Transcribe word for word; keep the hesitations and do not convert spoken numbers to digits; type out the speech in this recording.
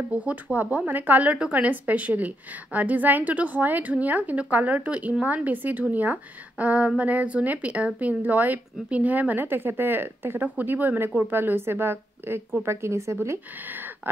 বহুত শুৱাব, মানে কালাৰটোৰ কাৰণে স্পেচিয়েলি। ডিজাইনটোতো হয়ে ধুনীয়া, কিন্তু কালাৰটো ইমান বেছি ধুনীয়া, মানে যোনে লয়, পিন্ধে, মানে তেখেতে তেখেতক সুধিবই মানে ক'ৰ পৰা লৈছে বা ক'ৰ পৰা কিনিছে বুলি।